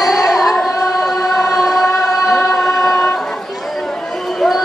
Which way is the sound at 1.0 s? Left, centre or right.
Centre.